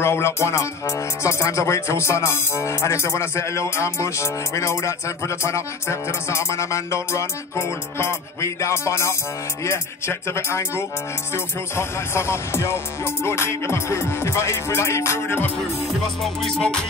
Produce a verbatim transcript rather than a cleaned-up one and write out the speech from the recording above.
Roll up, one up. Sometimes I wait till sun up. And if they wanna set a little ambush, we know that temperature turn up. Step to the side, man, a man don't run. Cool, calm, we down, bun up. Yeah, check to the angle. Still feels hot like summer. Yo, yo, go deep in my crew. If I eat food, I eat food in my crew. If I smoke, we smoke weed.